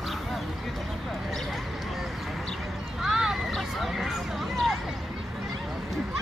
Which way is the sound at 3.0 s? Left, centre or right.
Centre.